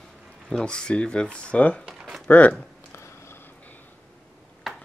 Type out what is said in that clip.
You'll see if it's burnt.